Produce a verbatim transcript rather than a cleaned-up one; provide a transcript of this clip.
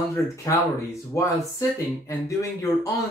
Hundred calories while sitting and doing your own.